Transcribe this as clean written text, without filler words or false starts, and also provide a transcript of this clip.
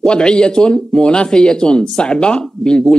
وضعية مناخية صعبة.